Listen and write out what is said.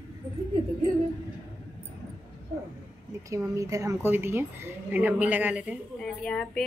देखिए मम्मी इधर हमको भी दी है एंड हम भी लगा ले रहे हैं। एंड यहाँ पे।